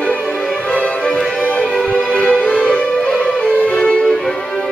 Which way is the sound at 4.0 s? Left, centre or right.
Centre.